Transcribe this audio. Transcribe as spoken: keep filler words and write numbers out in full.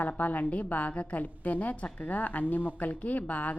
కలపాలండి. బాగా కలిపితేనే చక్కగా అన్ని ముక్కలకి బాగా.